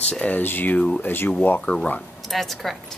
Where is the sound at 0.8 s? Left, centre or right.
Centre.